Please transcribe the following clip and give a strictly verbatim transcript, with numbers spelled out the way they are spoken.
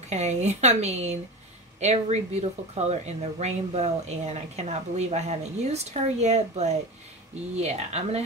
Okay, I mean, every beautiful color in the rainbow, and I cannot believe I haven't used her yet, but yeah, I'm gonna